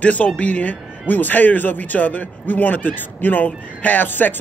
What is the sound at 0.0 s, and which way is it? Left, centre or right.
A man's voice, left.